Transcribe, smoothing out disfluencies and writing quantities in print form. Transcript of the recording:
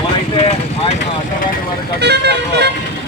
ఎవరైతే ఆయన అంటరాని వారుగా చూశారో.